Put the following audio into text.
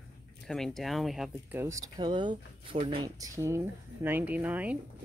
Coming down, we have the ghost pillow for $19.99.